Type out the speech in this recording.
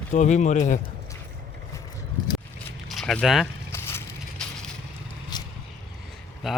તો બી મોરે હે. ખાધા.